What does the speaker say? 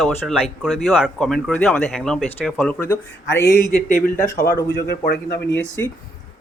অবশ্যই লাইক করে দিও আর কমেন্ট করে দিও, আমাদের হ্যাংলাম পেজটাকে ফলো করে দিও। আর এই যে টেবিলটা সবার অভিযোগের পরে কিন্তু আমি নিয়ে এসেছি।